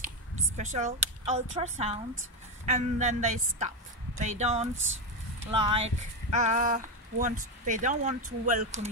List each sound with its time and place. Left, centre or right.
0.6 s speech: centre
4.7 s speech: right
5.4 s speech: centre